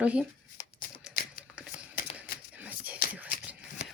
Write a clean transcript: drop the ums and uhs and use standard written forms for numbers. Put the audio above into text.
Дорогі. Всіх вас.